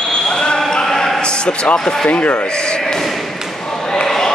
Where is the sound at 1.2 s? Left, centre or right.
Left.